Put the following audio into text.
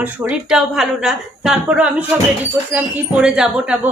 শরীরটাও ভালো না, তারপরেও আমি সব রেডি করছিলাম কি পরে যাবো টাবো।